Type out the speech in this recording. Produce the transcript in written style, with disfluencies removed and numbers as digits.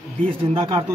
20 जिंदा कारतूस।